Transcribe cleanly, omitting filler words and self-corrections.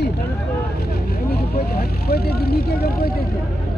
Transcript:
कोयते दिल्ली के कोयते।